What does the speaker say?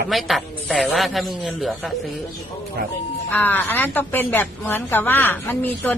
ไม่ตัดแต่ว่าถ้ามีเงินเหลือก็ซื้อ ครับ อันนั้นต้องเป็นแบบเหมือนกับว่ามันมีตัว